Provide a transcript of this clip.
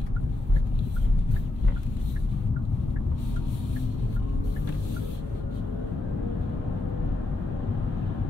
(no speech)